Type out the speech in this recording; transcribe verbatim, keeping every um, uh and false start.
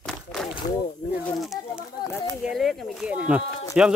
Lagi gelek kami gek ni. Nah, siam.